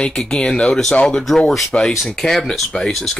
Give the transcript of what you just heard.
Again, notice all the drawer space and cabinet space. It's